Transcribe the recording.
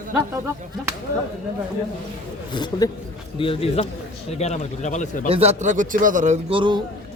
এই যাত্রা করছি বাজারে গরু।